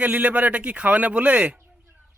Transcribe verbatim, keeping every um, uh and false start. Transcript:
নিলে পারে এটা কি খাওয়া না বলে?